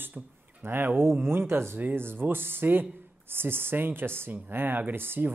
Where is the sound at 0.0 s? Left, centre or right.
Right.